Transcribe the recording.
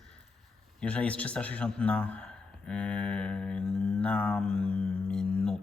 Jeżeli jest 360 na minutę.